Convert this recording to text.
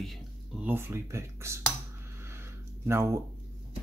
Lovely pics. Now,